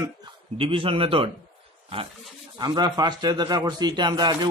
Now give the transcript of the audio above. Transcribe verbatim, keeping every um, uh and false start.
Division method. আমরা first যেটা করছি, এটা আমরা আগে।